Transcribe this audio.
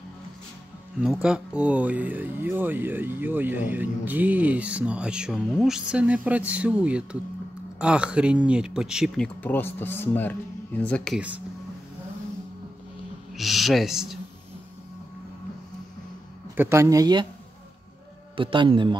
Ну-ка, ой-ой-ой-ой-ой-ой, дійсно, а чому ж це не працює тут? Охренеть, подшипник просто смерть. Він закис. Жесть. Питання є? Питань нема.